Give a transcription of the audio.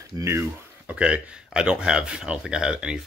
New, okay? I don't think I have any.